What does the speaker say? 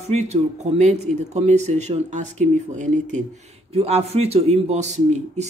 Free to comment in the comment section asking me for anything. You are free to inbox me. It's